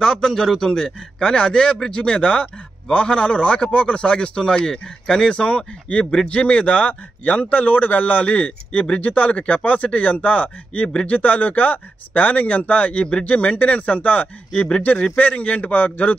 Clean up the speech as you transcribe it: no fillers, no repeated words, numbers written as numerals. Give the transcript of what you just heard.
శతాబ్దం జరుగుతుంది. కానీ అదే బ్రిడ్జి మీద వాహనాలు రాకపోకలు సాగిస్తున్నాయి. కనీసం ఈ బ్రిడ్జి మీద ఎంత లోడ్ వెళ్ళాలి, ఈ బ్రిడ్జి తాలూకా కెపాసిటీ ఎంత, ఈ బ్రిడ్జి తాలూకా స్పానింగ్ ఎంత, ఈ బ్రిడ్జి మెయింటెనెన్స్ ఎంత, ఈ బ్రిడ్జి రిపేరింగ్ ఏంటి జరుగుతుంది.